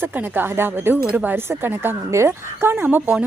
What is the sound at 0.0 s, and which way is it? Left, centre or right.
Speech, right.